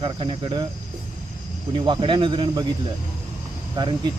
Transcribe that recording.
कारखान्याकडं कुणी वाकड्या नजरेनं बघितलं, कारण की.